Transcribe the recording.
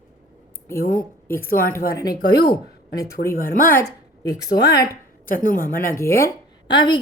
એવું 108 વાળાને કહ્યું અને થોડી વારમાં જ 108 ચંદુ મામાના ઘેર આવી.